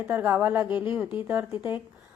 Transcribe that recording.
तर गावाला गेली होती, तर तिथे.